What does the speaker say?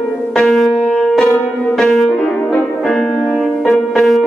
(no speech)